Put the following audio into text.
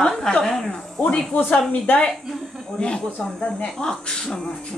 お利口さんみたい。お利口さんだね。あ、くそ。